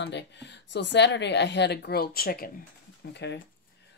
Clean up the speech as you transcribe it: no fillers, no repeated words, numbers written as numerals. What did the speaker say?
Sunday. So Saturday I had a grilled chicken, okay?